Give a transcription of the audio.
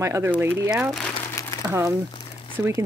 My other lady out, so we can